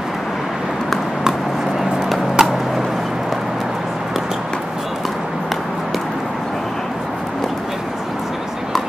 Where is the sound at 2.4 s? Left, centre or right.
Centre.